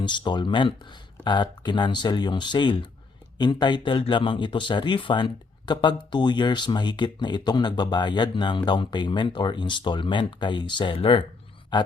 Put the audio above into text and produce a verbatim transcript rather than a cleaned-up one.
Installment at kinancel yung sale. Entitled lamang ito sa refund kapag two years mahigit na itong nagbabayad ng down payment or installment kay seller. At